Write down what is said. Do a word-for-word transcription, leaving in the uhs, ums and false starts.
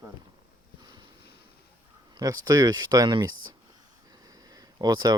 Я стою і считаю на місце. Оце.